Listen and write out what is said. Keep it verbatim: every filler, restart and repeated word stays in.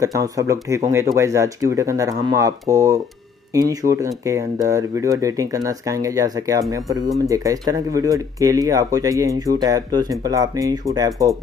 करता हूँ सब लोग ठीक होंगे। तो गाइस आज की वीडियो के अंदर हम आपको इनशॉट के अंदर वीडियो एडिटिंग करना सिखाएंगे। जैसा कि आपने प्रीव्यू में देखा, इस तरह की वीडियो के लिए आपको चाहिए इनशॉट ऐप। तो सिंपल आपने इनशॉट ऐप को ओपन।